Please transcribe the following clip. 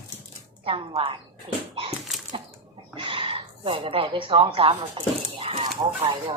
จังหวะนี่ติ เอื้อยก็ได้ไปสองสามลอตเตอรี่ ห้าหกใบแล้ว